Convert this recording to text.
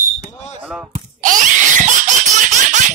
Halo.